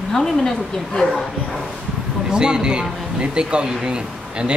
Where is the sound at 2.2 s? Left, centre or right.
Right.